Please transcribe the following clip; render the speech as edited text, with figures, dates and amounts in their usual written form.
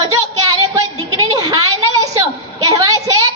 જોજો, ક્યારે કોઈ દીકરીની હાય ન લેશો. કહેવાય છે.